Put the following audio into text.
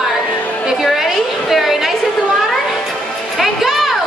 If you're ready, very nice, hit the water, and go!